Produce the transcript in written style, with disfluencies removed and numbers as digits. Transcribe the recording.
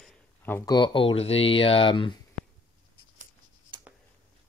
I've got all of the